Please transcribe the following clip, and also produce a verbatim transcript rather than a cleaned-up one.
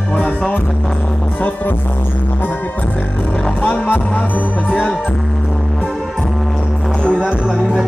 Corazón de todos nosotros estamos aquí presentes, pero más, más, más especial, no olvidar la linda.